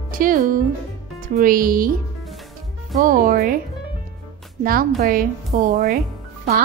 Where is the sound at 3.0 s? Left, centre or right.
Right.